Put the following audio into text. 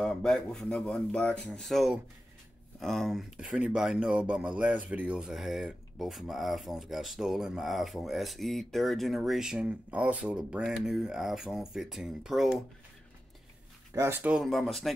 I'm back with another unboxing. So, if anybody know about my last videos I had, both of my iPhones got stolen. My iPhone SE third generation, also the brand new iPhone 15 Pro, got stolen by my